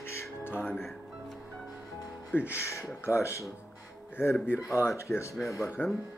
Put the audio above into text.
Tane. 3 karşı her bir ağaç kesmeye bakın.